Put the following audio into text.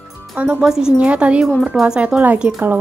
Untuk posisinya tadi ibu mertua saya tuh lagi keluar.